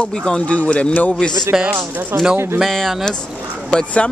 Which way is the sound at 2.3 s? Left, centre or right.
Right.